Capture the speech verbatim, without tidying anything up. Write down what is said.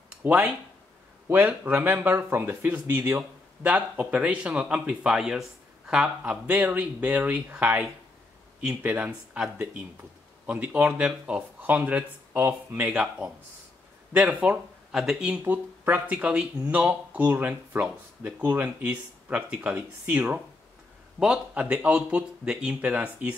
Why? Well, remember from the first video that operational amplifiers have a very, very high impedance at the input, on the order of hundreds of mega ohms. Therefore, at the input, practically no current flows. The current is practically zero, but at the output, the impedance is